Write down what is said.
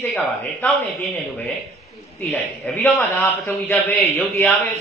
စိတ်ကပါလေတောင်းနေတင်းနေလို့ပဲသိလိုက်တယ်။ပြီးတော့မှဒါပထဝီဓာတ်ပဲရုပ်တရားပဲ။